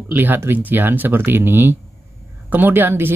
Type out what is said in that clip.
Lihat rincian seperti ini. Kemudian di